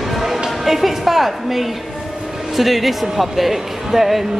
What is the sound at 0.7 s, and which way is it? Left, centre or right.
A woman's voice, centre.